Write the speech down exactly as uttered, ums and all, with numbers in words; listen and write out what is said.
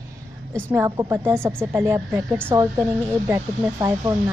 इसमें आपको पता है सबसे पहले आप ब्रैकेट सॉल्व करेंगे। एक ब्रैकेट में फाइव और नाइन।